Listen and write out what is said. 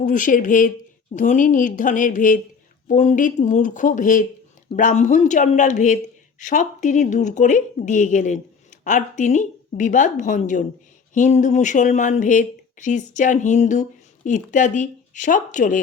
পুরুষের ভেদ, ধনী নির্ধনের ভেদ, পণ্ডিত মূর্খ ভেদ, ব্রাহ্মণ চণ্ডাল ভেদ সব তিনি দূর করে দিয়ে গেলেন। আর তিনি বিবাদ ভঞ্জন, হিন্দু মুসলমান ভেদ, খ্রিস্টান হিন্দু ইত্যাদি সব চলে।